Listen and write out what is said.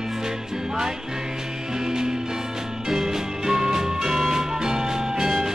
To my dreams.